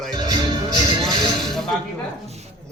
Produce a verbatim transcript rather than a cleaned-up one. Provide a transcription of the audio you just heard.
বাকিটা।